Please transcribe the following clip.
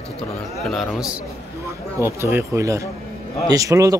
Turgan ukalarimiz оптовый qo'ylar. Nechi pul bo'ldi?